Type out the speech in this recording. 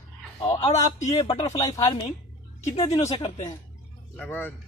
और आप ये बटरफ्लाई फार्मिंग कितने दिनों से करते हैं? लगभग।